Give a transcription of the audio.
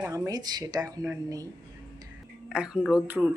আমেজ সেটা এখন আর নেই। এখন রোদ্রু।